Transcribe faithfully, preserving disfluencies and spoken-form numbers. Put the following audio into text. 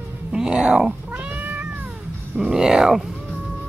Meow. Meow.